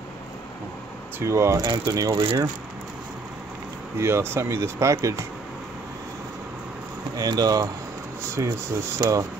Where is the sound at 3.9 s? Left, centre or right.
Right.